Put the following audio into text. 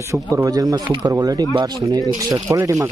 Super વજનમાં super quality 1261 ક્વોલિટીમાં.